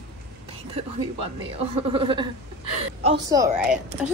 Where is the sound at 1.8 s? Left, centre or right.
Centre.